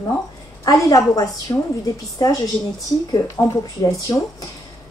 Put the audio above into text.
À l'élaboration du dépistage génétique en population.